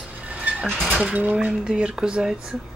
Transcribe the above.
Откроем дверку зайца.